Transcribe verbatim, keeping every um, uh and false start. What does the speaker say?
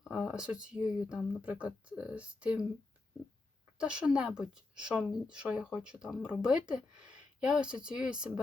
Асоціюю там, наприклад, з тим, та що-небудь, що, що я хочу там робити, я асоціюю себе.